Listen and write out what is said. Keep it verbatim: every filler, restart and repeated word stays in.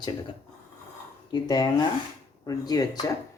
അരച്ചെടുക്കാം. ഈ തേങ്ങ ഫ്രിഡ്ജിൽ വെച്ച.